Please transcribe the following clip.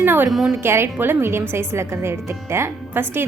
நான் ஒரு 3 கேரட் போல் மீடியம் சைஸில் இருக்கிறத எடுத்துக்கிட்டேன். ஃபஸ்ட்டு.